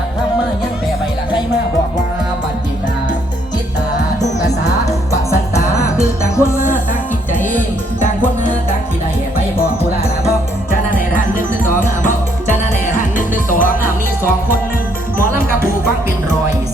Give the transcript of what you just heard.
ทำมายังแปรใบละใครมาบอกว่าปัจจิตา จิตตาทุกขสาปะสันตา คือต่างคนต่างคิดใจ ต่างคนต่างคิดได้ไปบอกผู้ลาละเพราะฉะนั้นในท่านหนึ่งถึงสองเพราะฉะนั้นในท่านหนึ่งถึงสองมีสองคนหมอลำกับผู้ฟังเป็นรอย